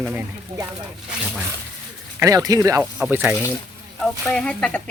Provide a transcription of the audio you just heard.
นะแม่ ยาหวาน ยาหวาน อันนี้เอาทิ้งหรือเอาไปใส่ให้ เอาไปให้ตะกะ